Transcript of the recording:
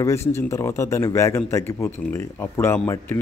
ప్రవేశించిన తర్వాత దాని వేగం తగ్గిపోతుంది. అప్పుడు ఆ మట్టిని